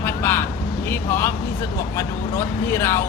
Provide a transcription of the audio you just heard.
5,000 บาท พี่พร้อมพี่สะดวกมาดูรถที่เรา